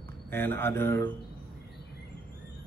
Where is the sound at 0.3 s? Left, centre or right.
Centre.